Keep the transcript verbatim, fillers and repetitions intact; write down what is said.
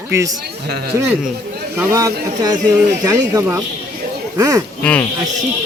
Piece. শুনেন, কাবাব একটা আছে হলো জালি কাবাব, হ্যাঁ। হুম। আর শিক।